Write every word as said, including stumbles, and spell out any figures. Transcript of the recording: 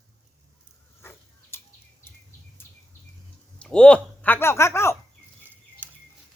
โอ้คักแล้วคักแล้ว